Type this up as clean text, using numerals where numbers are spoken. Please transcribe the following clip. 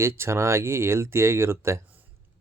ಚೆನ್ನಾಗಿ ಹೆಲ್ತಿಯಾಗಿರುತ್ತೆ.